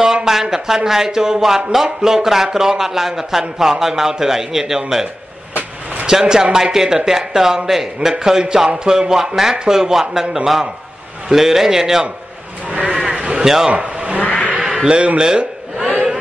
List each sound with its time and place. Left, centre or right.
0.0 s speech: centre
5.5 s vehicle: right
6.0 s speech: centre
12.6 s sheep: right
13.4 s speech: centre
13.7 s speech: right
14.2 s a sound: left
14.8 s a man's voice: right